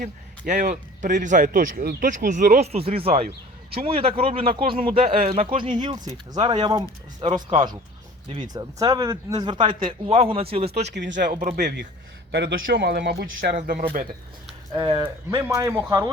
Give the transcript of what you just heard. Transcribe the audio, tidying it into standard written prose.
Я його перерізаю, точку зросту зрізаю. Чому я так роблю на кожній гілці? Зараз я вам розкажу. Дивіться, це ви не звертайте увагу на ці листочки, він вже обробив їх перед дощом, але, мабуть, ще раз будемо робити. Ми маємо хороші.